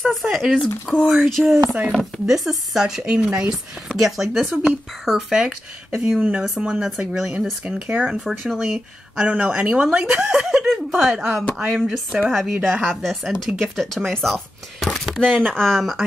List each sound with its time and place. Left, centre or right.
0.0 s speech: centre
0.6 s speech: centre
1.0 s speech: centre
6.4 s speech: centre
6.7 s speech: centre
10.4 s speech: centre